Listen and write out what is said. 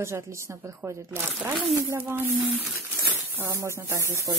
Тоже отлично подходит для пралина, для ванны. Можно также использовать.